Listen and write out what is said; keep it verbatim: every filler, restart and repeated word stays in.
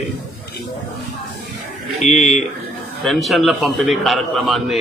ఈ పెన్షన్ల పంపిణీ కార్యక్రమాన్ని.